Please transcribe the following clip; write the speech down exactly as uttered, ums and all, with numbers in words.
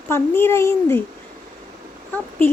పన్నీర్ అయ్యింది. ఆ.